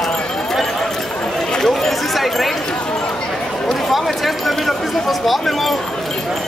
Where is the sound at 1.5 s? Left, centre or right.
Centre.